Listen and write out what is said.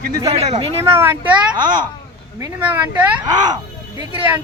కింది స్థాయి dialogue. Minimum అంటే డిగ్రీ అంటే.